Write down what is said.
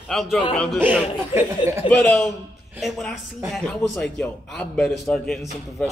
I'm joking. I'm just joking. But and when I seen that, I was like, yo, I better start getting some professional.